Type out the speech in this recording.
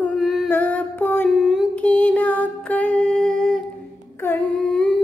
പൊൻകിനാക്കൾ.